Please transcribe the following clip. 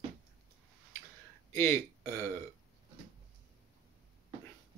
Et